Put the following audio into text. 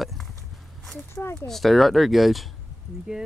Stay right there, Gage.